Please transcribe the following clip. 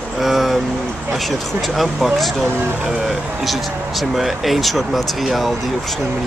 Als je het goed aanpakt, dan is het zeg maar één soort materiaal die op verschillende manieren.